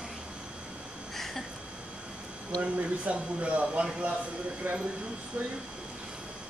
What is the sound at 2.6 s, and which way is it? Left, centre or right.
Speech, right.